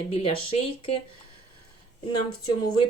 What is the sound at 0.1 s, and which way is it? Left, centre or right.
Speech, left.